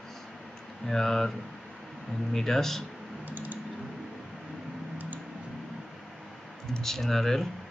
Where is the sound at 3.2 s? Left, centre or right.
Right.